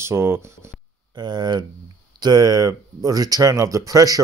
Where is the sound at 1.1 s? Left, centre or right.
Right.